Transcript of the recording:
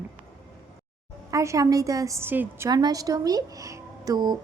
আর সামনেই তো আসছে জন্মাষ্টমী, তো।